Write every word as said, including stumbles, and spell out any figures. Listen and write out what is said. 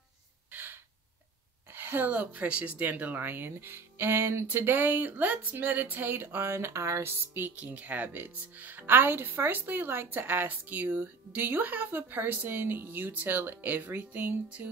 Hello, precious dandelion. And today, let's meditate on our speaking habits. I'd firstly like to ask you, do you have a person you tell everything to?